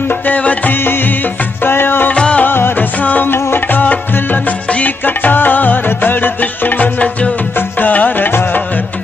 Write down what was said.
تي وڌي ڪيو وار، سامهون قاتلن جي قطار، ڌڙ دشمن جو ڌار ڌار.